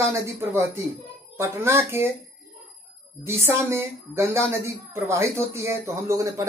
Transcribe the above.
नदी प्रवहती, पटना के दिशा में गंगा नदी प्रवाहित होती है। तो हम लोगों ने पढ़ा।